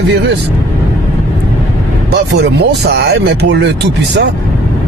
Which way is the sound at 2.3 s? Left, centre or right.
Right.